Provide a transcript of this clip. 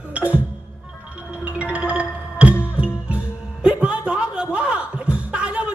พี่เพิร์ลท้องเหรอพ่อ ตายแล้ว